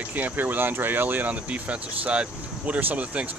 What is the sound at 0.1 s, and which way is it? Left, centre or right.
Speech, right.